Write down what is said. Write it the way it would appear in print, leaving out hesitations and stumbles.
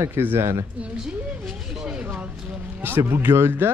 Herkes yani. İnce ne şey var buranın ya? İşte bu gölden.